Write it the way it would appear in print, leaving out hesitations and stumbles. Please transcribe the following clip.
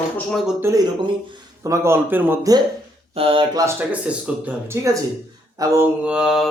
অল্প সময় করতে হলে এরকমই তোমাকে অল্পের মধ্যে ক্লাসটাকে শেষ করতে হবে, ঠিক আছে? এবং